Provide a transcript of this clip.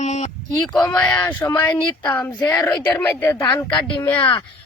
কি কমায়া সময় নিতাম, যে রোদের মধ্যে ধান কাটি মেয়া।